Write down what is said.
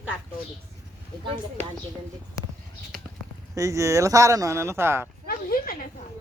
কাটতেও দেখছি, এই গাঙ্গে আনতে দেখছি। এই যে এলা সার নয় না স্যার।